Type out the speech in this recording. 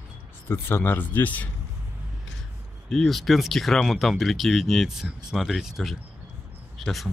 Стационар здесь. И Успенский храм вон там вдалеке виднеется. Смотрите тоже. Сейчас он.